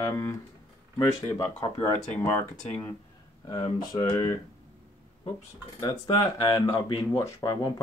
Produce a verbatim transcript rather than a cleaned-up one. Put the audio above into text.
Um, mostly about copywriting, marketing. Um, so, whoops, that's that. And I've been watched by one point.